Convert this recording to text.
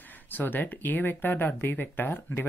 So that A vector dot B vector divided